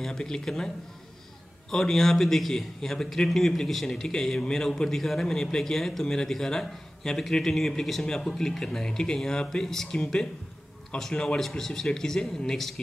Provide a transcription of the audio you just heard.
यहाँ पे क्लिक करना है और यहाँ पे देखिए, यहाँ पे create new application है, ठीक है। ये मेरा ऊपर दिखा रहा है, मैंने अप्लाई किया है तो मेरा दिखा रहा है। यहाँ पे create new application में आपको क्लिक करना है, ठीक है। यहाँ पे स्कीम पे Australian award scholarship select कीजिए, नेक्स्ट।